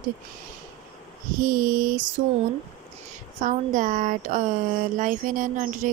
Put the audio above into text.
He soon found that life in an